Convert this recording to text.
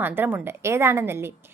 മന്ത്രമുണ്ട്. ഏതാണെന്നല്ലേ?